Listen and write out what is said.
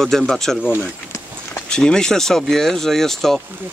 Dęba czerwonego. Czyli myślę sobie, że jest to